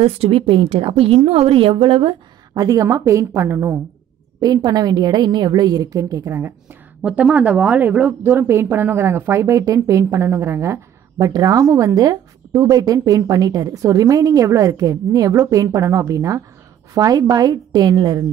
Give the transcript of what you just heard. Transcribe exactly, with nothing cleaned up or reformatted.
To be painted. அப்போ இன்னும் அவர் எவ்வளவு அதிகமாக பெயிண்ட் பண்ணணும், பெயிண்ட் பண்ண வேண்டிய இடம் இன்னும் எவ்வளோ இருக்குன்னு கேட்குறாங்க. மொத்தமாக அந்த வால் எவ்வளோ தூரம் paint பண்ணணுங்கிறாங்க, five by ten paint பண்ணணுங்கிறாங்க. But Ramu வந்து two by ten paint பண்ணிட்டாரு. ஸோ ரிமைனிங் எவ்வளோ இருக்குது, இன்னும் எவ்வளோ பெயிண்ட் பண்ணணும் அப்படின்னா ஃபைவ் பை டென்லேருந்து.